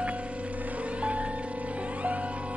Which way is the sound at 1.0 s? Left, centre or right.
Right.